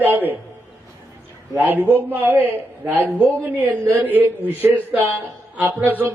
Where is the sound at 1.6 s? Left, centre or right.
Right.